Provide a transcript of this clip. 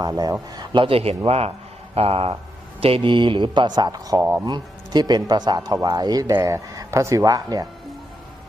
มาแล้ว เราจะเห็นว่า เจดีย์หรือปราสาทขอมที่เป็นปราสาทถวายแด่พระศิวะเนี่ย